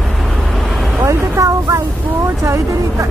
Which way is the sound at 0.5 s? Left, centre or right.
Centre.